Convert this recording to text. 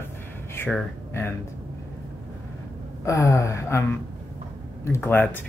Sure, and I'm glad to